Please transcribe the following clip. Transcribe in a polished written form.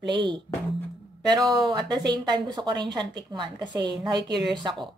Play. Pero at the same time, gusto ko rin siyang tikman kasi nakikurious ako.